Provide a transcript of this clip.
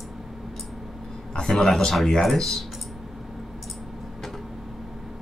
Hacemos las dos habilidades.